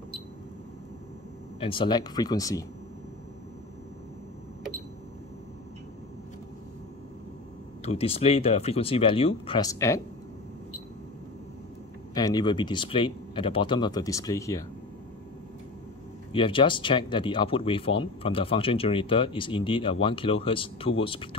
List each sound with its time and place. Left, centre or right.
1.6 s speech: centre
7.8 s speech: left
12.1 s speech: centre
16.3 s speech: centre